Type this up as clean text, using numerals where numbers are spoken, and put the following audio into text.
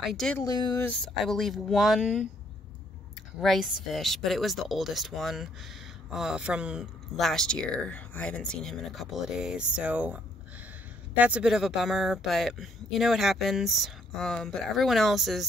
I did lose, I believe, one ricefish, but it was the oldest one from last year. I haven't seen him in a couple of days, so that's a bit of a bummer, but you know, it happens. But everyone else is